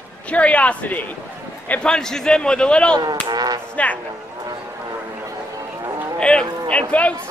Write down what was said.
Curiosity. It punishes him with a little snap. And folks,